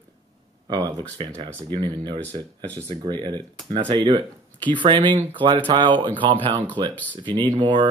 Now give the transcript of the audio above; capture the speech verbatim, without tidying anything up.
Oh, that looks fantastic. You don't even notice it. That's just a great edit. And that's how you do it. Keyframing, Kaleidotile, and compound clips. If you need more